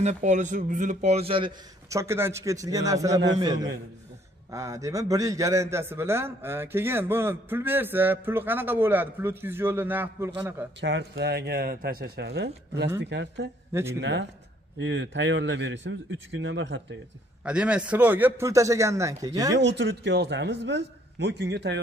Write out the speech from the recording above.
Sinib qolishi, buzilib qolishi, haligi chokkadan chiqib ketishgan narsalar bo'lmaydi. Bizda. Ha, demak, 1 yil garantiyasi bilan. Keyin buni pul bersa, puli qanaqa bo'ladi? Pul o'tkazish yo'li, naqd pul qanaqa? Kartaga tashlashadi, plastik karta. Necha kunda? Naqd. Tayyorlab berishimiz 3 kundan bir haftagacha. Ha, demak, срок i pul tashlagandan keyin. Keyin o'tiribga yozamiz biz, bu kunga tayyor.